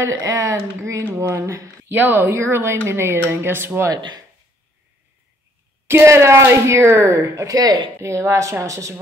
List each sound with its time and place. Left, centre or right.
0.0 s speech: right
3.9 s speech: right
5.9 s speech: right
8.0 s speech: right